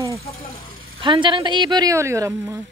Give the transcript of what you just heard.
Pancarın da iyi böreği oluyor ama.